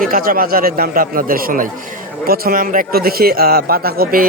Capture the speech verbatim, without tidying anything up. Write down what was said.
কাঁচা বাজারের দামটা আপনাদের শোনাই। প্রথমে আমরা একটু দেখি আহ, বাঁধাকপি।